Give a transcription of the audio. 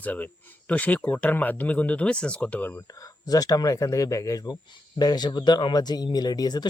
যাবে। তো সেই কোডটার মাধ্যমে কিন্তু তুমি চেঞ্জ করতে পারবেন। জাস্ট আমরা এখান থেকে ব্যাকে আসবো। ব্যাক আসার পর আমার যে ইমেল আইডি আছে, তো।